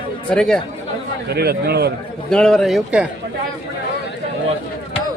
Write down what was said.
ಸರಿಗೆ? ಸರಿ, 17.5. 17.5. ಇವಕ್ಕೆ? 30.